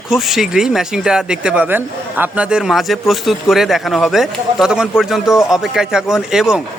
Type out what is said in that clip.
খুব শীঘ্রই মেশিনটা দেখতে পাবেন, আপনাদের মাঝে প্রস্তুত করে দেখানো হবে। ততক্ষণ পর্যন্ত অপেক্ষায় থাকুন এবং